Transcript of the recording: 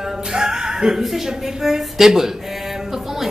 Usage of papers. Table. Performance.